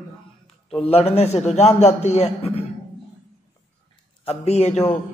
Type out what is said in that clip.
तो लड़ने से तो जान जाती है। अब भी ये जो।